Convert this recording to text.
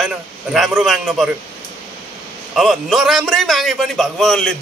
राम्रो माग्नु पर्यो। अब नराम्रै मागे पनि भगवानले।